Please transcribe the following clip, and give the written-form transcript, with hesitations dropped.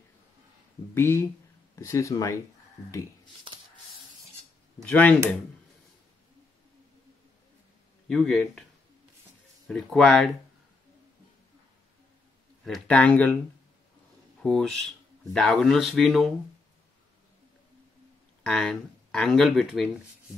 B, this is my D. Join them. You get required rectangle whose diagonals we know and angle between